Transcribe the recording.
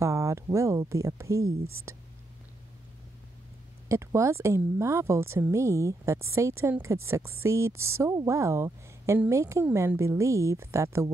God will be appeased. It was a marvel to me that Satan could succeed so well in making men believe that the